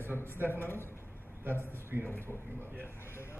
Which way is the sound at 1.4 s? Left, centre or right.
Right.